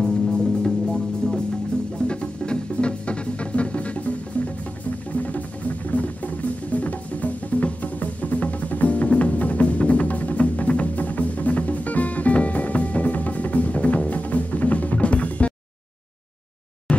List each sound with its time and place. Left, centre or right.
0.0 s music: centre; by 4.1 s left
5.1 s music: left